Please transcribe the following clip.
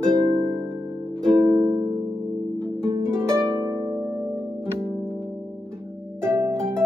(no speech)